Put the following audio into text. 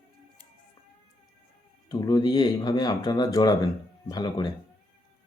তুলো দিয়ে এইভাবে আপনারা জড়াবেন ভালো করে।